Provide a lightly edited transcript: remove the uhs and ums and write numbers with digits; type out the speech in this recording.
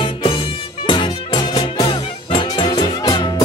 (no speech)